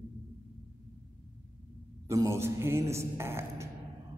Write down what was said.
The most heinous act.